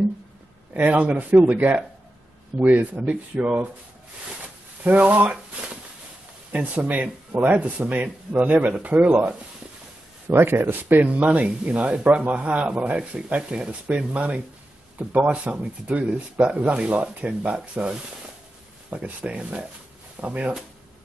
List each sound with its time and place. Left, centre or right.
0.7 s speech: centre
4.8 s speech: right